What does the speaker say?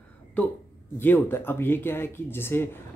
तो ये होता है। अब ये क्या है कि जैसे